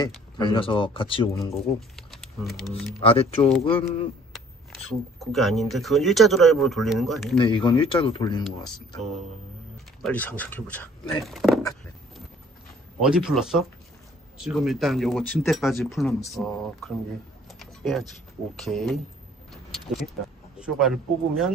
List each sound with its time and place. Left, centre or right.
0.0 s speech: centre
1.5 s speech: centre
3.0 s speech: centre
4.3 s speech: centre
7.3 s speech: centre
8.5 s speech: centre
13.0 s speech: centre
17.5 s keys jangling: centre
18.6 s speech: centre
20.5 s speech: centre